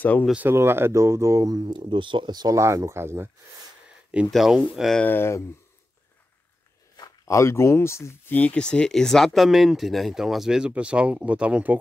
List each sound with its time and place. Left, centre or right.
0.5 s speech: right
1.6 s speech: right
2.5 s speech: right
4.3 s speech: centre
5.0 s speech: left
7.2 s speech: left
8.3 s speech: left; by 11.8 s centre